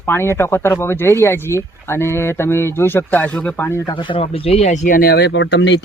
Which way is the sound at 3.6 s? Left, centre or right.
Left.